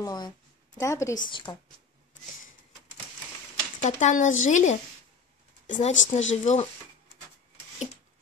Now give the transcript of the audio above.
Да, Брюсечка? Кота нажили, значит, наживем и.